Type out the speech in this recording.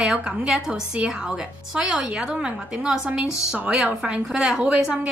係有咁嘅一套思考嘅。所以我而家都明白點解我身邊所有 friend 佢哋係好俾心機。